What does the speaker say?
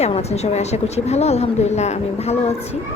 কেমন আছেন সবাই? আশা করছি ভালো। আলহামদুলিল্লাহ আমি ভালো আছি।